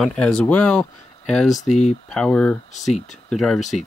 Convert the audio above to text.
As well as the power seat, the driver's seat.